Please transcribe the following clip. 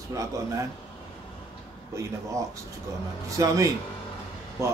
But I got a man, but you never asked if you got a man. You see what I mean? But